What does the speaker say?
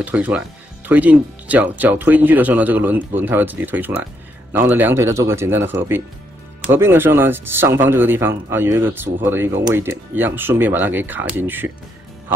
推出来，推进脚推进去的时候呢，这个轮胎会自己推出来。然后呢，两腿再做个简单的合并。合并的时候呢，上方这个地方啊有一个组合的一个位点，一样顺便把它给卡进去。好。